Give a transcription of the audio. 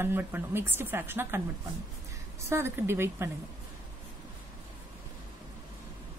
Convert பண்ணும், mixed ஃப்ராக்ஷனாக convert பண்ணும். So அதுக்கு டிவைட் பண்ணுங்க.